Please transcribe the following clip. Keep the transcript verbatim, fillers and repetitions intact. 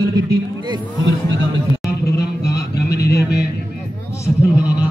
की टीम हमारे इस मैदान में प्रोग्राम ग्रामीण एरिया में सफल बनाना।